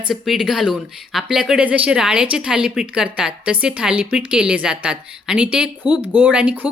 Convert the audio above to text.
पीठ घालून आपल्याकडे जसे राळ्याचे थालीपीठ करतात तसे थालीपीठ केले जातात आणि ते खूप गोड आणि खूप.